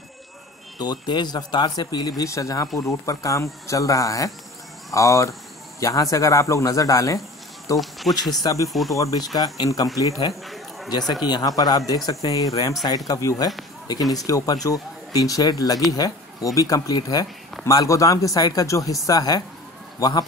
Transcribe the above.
तो तेज़ रफ्तार से पीलीभीत शाहजहांपुर रूट पर काम चल रहा है और यहाँ से अगर आप लोग नज़र डालें तो कुछ हिस्सा भी foot over bridge का इनकम्प्लीट है। जैसा कि यहाँ पर आप देख सकते हैं ये रैंप साइड का व्यू है, लेकिन इसके ऊपर जो टीन शेड लगी है वो भी कंप्लीट है। मालगोदाम के साइड का जो हिस्सा है वहाँ।